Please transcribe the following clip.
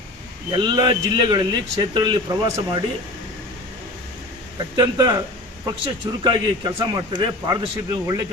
ಎಲ್ಲ ಜಿಲ್ಲೆಗಳಲ್ಲಿ, ಕ್ಷೇತ್ರಗಳಲ್ಲಿ ಪ್ರವಾಸ ಮಾಡಿ ಅತ್ಯಂತ ಪಕ್ಷ ಚುರುಕಾಗಿ ಕೆಲಸ ಮಾಡ್ತದೆ, ಪಾರದರ್ಶಕ ಒಳ್ಳೆ.